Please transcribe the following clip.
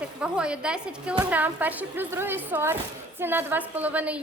Вагою 10 кг, перший плюс другий сорт, ціна 2,5.